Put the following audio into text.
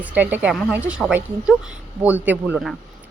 স্টাইলটা কেমন হয়েছে সবাই কিন্তু বলতে ভুলো না।